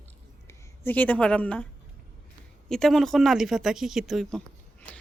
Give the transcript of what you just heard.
জিকাইতাম পারাম না। ইতা মনে কর নালি পাতা কি কিতা অইবো।